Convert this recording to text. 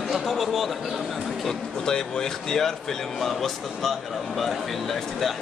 تطور واضح للأمام أكيد. وطيب، واختيار فيلم وسط القاهرة امبارح في الافتتاح.